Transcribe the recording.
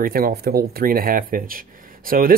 Everything off the old 3.5 inch. So this